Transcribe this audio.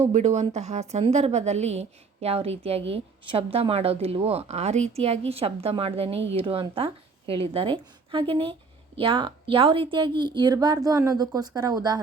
ಬಿಡುವಂತಹ ಸಂದರ್ಭದಲ್ಲಿ ಯಾವ ರೀತಿಯಾಗಿ ಶಬ್ದ ಮಾಡೋದಿಲ್ವೋ ಆ ರೀತಿಯಾಗಿ ಶಬ್ದ ಮಾಡ್ದೇ ಇರು ಅಂತ ಹೇಳಿದ್ದಾರೆ. ಹಾಗೆಯೇ ಯಾವ ರೀತಿಯಾಗಿ ಇರಬಾರ್ದು ಅನ್ನೋದಕ್ಕೋಸ್ಕರ ಉದಾಹರಣೆ.